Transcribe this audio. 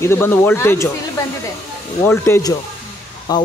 ಇದು ಬಂದು ವೋಲ್ಟೇಜು. ಇಲ್ಲಿ ಬಂದಿದೆ. ವೋಲ್ಟೇಜು.